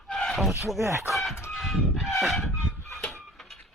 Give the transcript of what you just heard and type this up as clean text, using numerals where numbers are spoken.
O człowieku.